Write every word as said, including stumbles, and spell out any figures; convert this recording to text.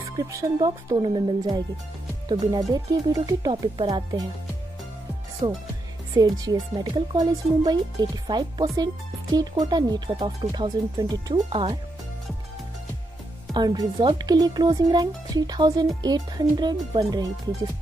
Description box दोनों में मिल जाएगी। तो बिना देर के वीडियो के टॉपिक पर आते हैं। सो Seth G S Medical College Mumbai eighty-five percent state quota NEET cut off two thousand twenty-two are unreserved के लिए closing rank three thousand eight hundred one रही थी, जिस।